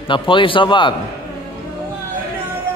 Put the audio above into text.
Now pull yourself up.